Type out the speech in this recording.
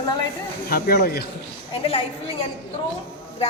നാളായിട്ട് ഹാപ്പിയാണോ? എന്റെ ലൈഫിൽ ഞാൻ ഇത്രയും.